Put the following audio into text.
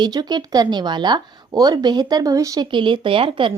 Educate करने वाला और बेहतर भविष्य के लिए तैयार करने।